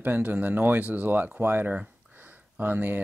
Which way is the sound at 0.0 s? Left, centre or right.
Right.